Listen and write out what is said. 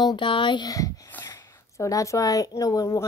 Guy. So that's why no one wants.